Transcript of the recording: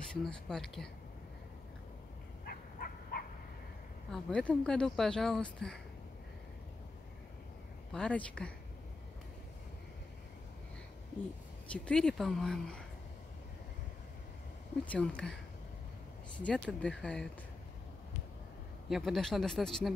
У нас в парке. А в этом году, пожалуйста, парочка и 4, по-моему, утенка. Сидят, отдыхают. Я подошла достаточно